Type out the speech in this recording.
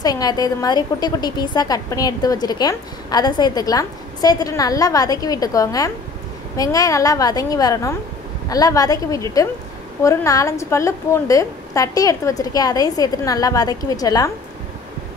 வெங்காயத்தை இது மாதிரி குட்டி குட்டி பீஸாக கட் பண்ணி எடுத்து வச்சுருக்கேன், அதை சேர்த்துக்கலாம். சேர்த்துட்டு நல்லா வதக்கி விட்டுக்கோங்க. வெங்காயம் நல்லா வதங்கி வரணும். நல்லா வதக்கி விட்டுட்டு ஒரு 4-5 பல்லு பூண்டு தட்டி எடுத்து வச்சுருக்கேன், அதையும் சேர்த்துட்டு நல்லா வதக்கி விட்டுடலாம்.